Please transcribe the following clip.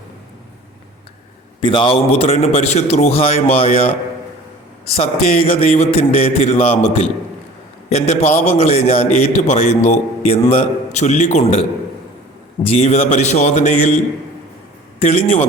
പിതാവും പുത്രനും പരിശുദ്ധ റൂഹായുമായ സത്യേക ദൈവത്തിന്റെ തിരുനാമത്തിൽ എന്റെ പാപങ്ങളെ ഞാൻ ഏറ്റുപറയുന്നു എന്ന് ചൊല്ലിക്കൊണ്ട് ജീവിത പരിശോധനയിൽ തെളിഞ്ഞു വന്ന.